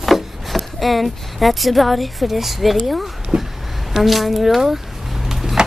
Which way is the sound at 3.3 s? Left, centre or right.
Right.